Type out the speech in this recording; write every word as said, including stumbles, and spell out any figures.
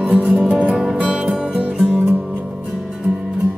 (no speech)